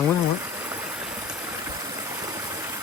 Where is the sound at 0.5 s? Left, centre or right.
Centre.